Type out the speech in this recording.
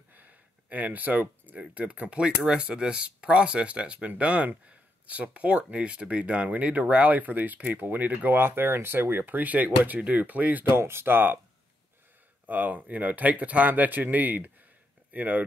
And so to complete the rest of this process that's been done, support needs to be done. We need to rally for these people. We need to go out there and say, we appreciate what you do. Please don't stop. You know, take the time that you need. You know,